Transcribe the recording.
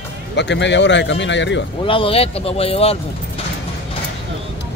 Va que media hora se camina ahí arriba. Un lado de esto me voy a llevar.